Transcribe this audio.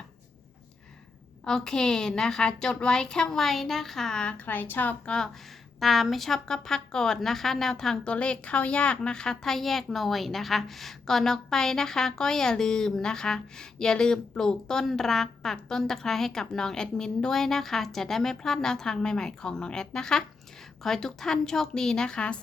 โอเคนะคะ จดไว้แคปไว้นะคะ ใครชอบก็ตามไม่ชอบก็พักก่อนนะคะ แนวทางตัวเลขเข้ายากนะคะ ถ้าแยกหน่อยนะคะ ก่อนออกไปนะคะก็อย่าลืมนะคะ อย่าลืมปลูกต้นรักปักต้นตะไคร้ให้กับน้องแอดมินด้วยนะคะ จะได้ไม่พลาดแนวทางใหม่ๆของน้องแอดนะคะ ขอให้ทุกท่านโชคดีนะคะ